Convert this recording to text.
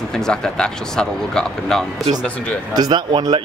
And things like that, the actual saddle will go up and down. This one doesn't do it. No. Does that one let